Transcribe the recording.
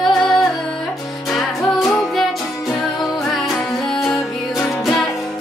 I hope that you know I love you and that.